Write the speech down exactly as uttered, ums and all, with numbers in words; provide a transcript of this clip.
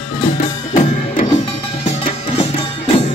(no speech)